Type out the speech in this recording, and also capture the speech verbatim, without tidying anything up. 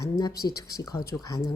반납 시 즉시 거주 가능.